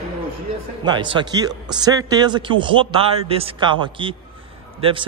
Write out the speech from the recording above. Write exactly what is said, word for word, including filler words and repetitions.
Não, isso aqui, certeza que o rodar desse carro aqui deve ser.